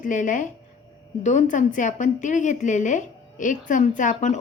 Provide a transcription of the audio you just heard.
घेतलेला आहे, 2 चमचे आपण तीळ घेतलेले, 1 चमचा आपण.